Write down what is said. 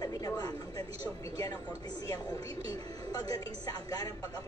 Tabi na ba ang tradisyong bigyan ng kortesiyang OVP pagdating sa agarang pag